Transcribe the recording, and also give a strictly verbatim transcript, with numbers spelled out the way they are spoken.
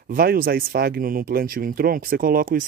Vai usar esfagno no plantio em tronco, você coloca o